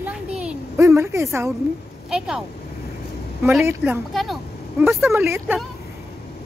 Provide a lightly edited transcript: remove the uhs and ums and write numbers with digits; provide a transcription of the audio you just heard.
Lang din. Uy, malaki ang sahod mo. Eh, ikaw? Maliit lang. Magkano? Basta maliit lang.